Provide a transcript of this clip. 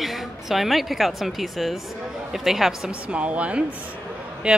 So I might pick out some pieces if they have some small ones. They have